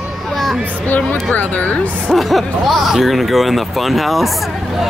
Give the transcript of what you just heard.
Well, Split them with brothers. You're gonna go in the fun house?